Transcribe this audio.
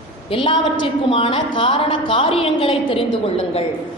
எல்லாவற்றிற்குமான காரண காரியங்களை தெரிந்து கொள்ளுங்கள்.